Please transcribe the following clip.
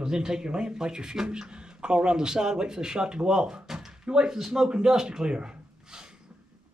Then take your lamp, light your fuse, crawl around the side, wait for the shot to go off. You wait for the smoke and dust to clear.